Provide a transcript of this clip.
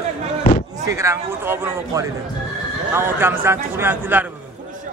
Instagramga o'tib obuna bo'lib qolinglar. Mana akamizning tug'ilgan kunlari bugun.